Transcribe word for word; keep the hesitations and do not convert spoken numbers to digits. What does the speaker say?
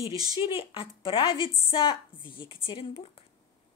И решили отправиться в Екатеринбург.